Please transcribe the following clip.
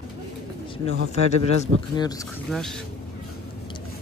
Şimdi Hofer'de biraz bakınıyoruz kızlar.